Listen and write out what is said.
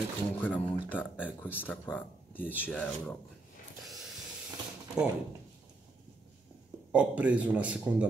E comunque la multa è questa qua, 10 euro. Poi ho preso una seconda.